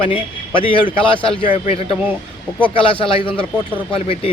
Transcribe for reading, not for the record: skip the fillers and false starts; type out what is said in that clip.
పని 17 కళాశాలలు పెట్టడము, ఒక్కొక్క కళాశాల 500 కోట్ల రూపాయలు పెట్టి.